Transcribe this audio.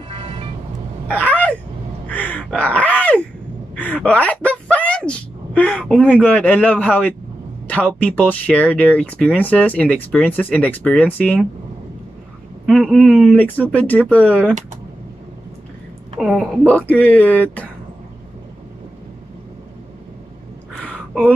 Ay! Ay! What the fudge? Oh my god, I love how people share their experiences in the experiences in the experiencing. Like super duper. Oh, bakit? Oh.